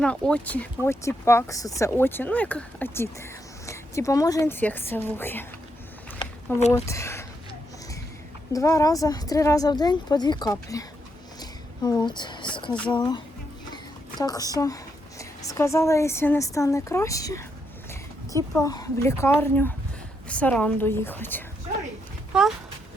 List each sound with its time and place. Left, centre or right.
0.0 s speech: centre
6.1 s a sound: left
6.8 s speech: centre
8.5 s speech: centre
11.3 s a sound: centre
12.9 s speech: centre